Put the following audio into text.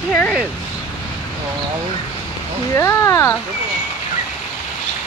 Parents. Oh, are we? Yeah.